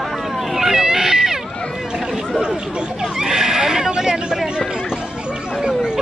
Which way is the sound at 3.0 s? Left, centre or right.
Centre.